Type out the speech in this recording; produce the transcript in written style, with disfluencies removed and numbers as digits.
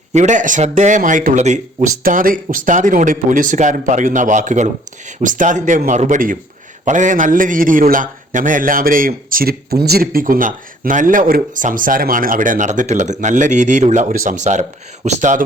ഇവിടെ ശ്രദ്ധേയമായിട്ടുള്ളത് ഉസ്താദിനോട് പോലീസുകാരൻ പറയുന്ന വാക്കുകളും ഉസ്താദിന്റെ മറുപടിയും വളരെ നല്ല രീതിയിലുള്ള നമ്മെ എല്ലാവരെയും പുഞ്ചിരിപ്പിക്കുന്ന നല്ല ഒരു സംസാരമാണ് അവിടെ നടന്നിട്ടുള്ളത്. നല്ല രീതിയിലുള്ള ഒരു സംസാരം ഉസ്താദും.